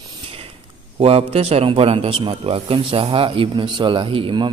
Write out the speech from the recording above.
Wabta sareng parantos matwakeun saha Ibnu Salahi Imam.